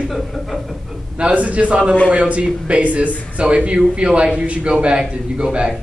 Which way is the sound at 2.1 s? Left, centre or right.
Right.